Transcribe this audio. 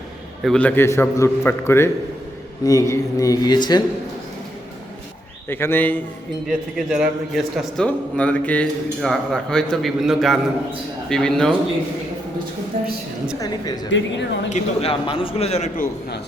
এগুলাকে সব লুটপাট করে নিয়ে গিয়েছেন। এখানে ইন্ডিয়া থেকে যারা গেস্ট আসতো ওনাদেরকে রাখা হয়তো বিভিন্ন গান, বিভিন্ন কিন্তু মানুষগুলো যেন একটু না।